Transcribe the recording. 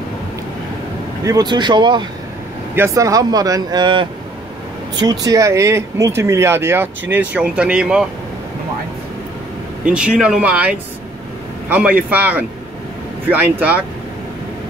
Liebe Zuschauer, gestern haben wir dann zu CRE Multimilliardär, chinesischer Unternehmer, Nummer 1. In China Nummer 1, haben wir gefahren für einen Tag.